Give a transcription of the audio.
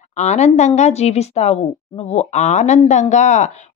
ఆనందంగా జీవిస్తావు. నువ్వు ఆనందంగా